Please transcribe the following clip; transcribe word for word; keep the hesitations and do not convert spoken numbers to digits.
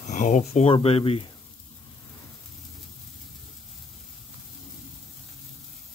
All four, baby.